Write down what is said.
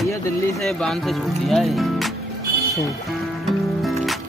ये दिल्ली से बांध से छोड़ दिया है। अच्छा।